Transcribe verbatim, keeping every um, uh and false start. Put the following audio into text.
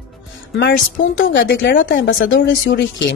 Marr spunto nga deklarata e ambasadores Yuri Kim.